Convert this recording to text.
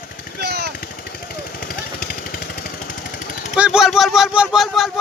Oi, ball, ball, ball.